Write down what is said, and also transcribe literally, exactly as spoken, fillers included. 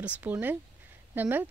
ஒரு ஸ்பூனு நம்ம.